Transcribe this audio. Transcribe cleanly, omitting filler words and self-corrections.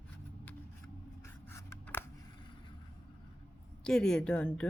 Geriye döndüm.